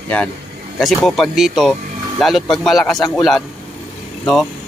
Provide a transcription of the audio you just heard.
Yan. Kasi po pag dito, lalo't pag malakas ang ulan, no?